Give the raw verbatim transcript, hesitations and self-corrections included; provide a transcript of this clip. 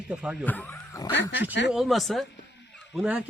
İlk defa gördüm. Çiçeği olmasa bunu herkes